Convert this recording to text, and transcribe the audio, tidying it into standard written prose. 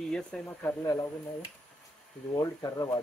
Years అయినా కర్రలు ఎలాగున్నాయో, ఇది ఓల్డ్ కర్ర.